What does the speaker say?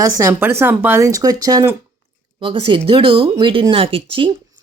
శ్రమపడి సంపాదించుకొచ్చాను. ఒక సిద్ధుడు వీటిని నాకు ఇచ్చి